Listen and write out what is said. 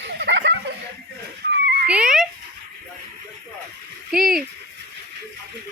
কি কি?